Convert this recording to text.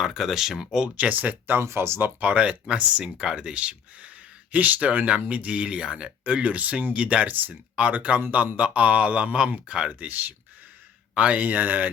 Arkadaşım ol, cesetten fazla para etmezsin kardeşim. Hiç de önemli değil yani. Ölürsün gidersin. Arkandan da ağlamam kardeşim. Aynen öyle.